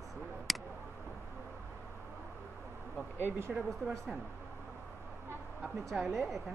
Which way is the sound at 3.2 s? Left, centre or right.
Right.